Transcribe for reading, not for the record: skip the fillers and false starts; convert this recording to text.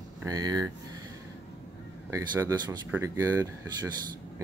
Right here. Like I said, this one's pretty good. It's just, you